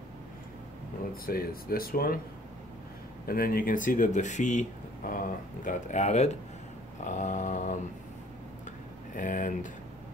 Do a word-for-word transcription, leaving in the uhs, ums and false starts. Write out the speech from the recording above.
Let's say it's this one, and then you can see that the fee uh, got added, um, and.